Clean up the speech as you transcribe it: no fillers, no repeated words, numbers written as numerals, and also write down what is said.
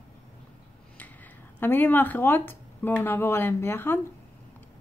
המילים האחרות, בואו נעבור עליהן ביחד.